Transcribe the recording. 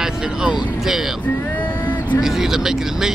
I said, oh, damn. He's either making a million.